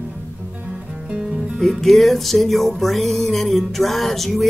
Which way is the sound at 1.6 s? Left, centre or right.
Centre.